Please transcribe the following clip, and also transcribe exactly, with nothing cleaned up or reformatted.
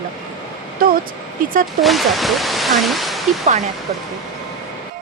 लागते. तोच तिचा तोल जातो आणि ती पाण्यात पडते.